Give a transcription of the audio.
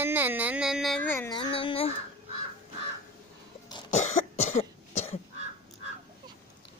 Na na na na na na na.